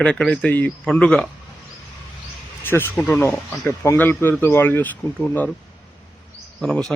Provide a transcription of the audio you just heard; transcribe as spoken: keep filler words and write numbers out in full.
ఎక్కడెక్కడైతే ఈ పండుగ చేసుకుంటున్నాం అంటే పొంగల్ పేరుతో వాళ్ళు చేసుకుంటూ ఉన్నారు. మనము.